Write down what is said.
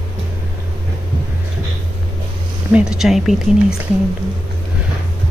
मैं तो चाय पीती नहीं, इसलिए दूध।